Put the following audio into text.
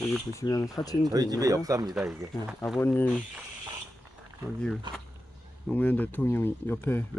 여기 보시면 사진도 저희 집의 있네요. 역사입니다, 이게. 네, 아버님 여기 노무현 대통령 옆에.